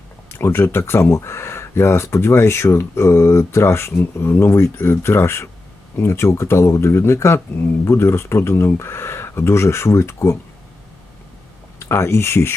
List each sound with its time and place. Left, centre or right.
0.3 s speech: left
11.8 s speech: left